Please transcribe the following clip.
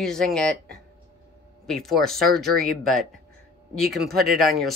Using it before surgery, but you can put it on your